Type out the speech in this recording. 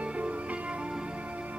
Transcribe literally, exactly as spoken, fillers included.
(no speech)